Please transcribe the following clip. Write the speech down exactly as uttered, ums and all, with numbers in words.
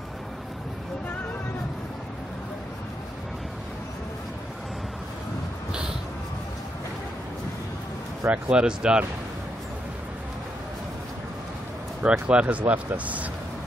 Raclette is done. Raclette has left us.